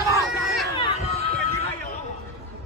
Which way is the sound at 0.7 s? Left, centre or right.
Centre.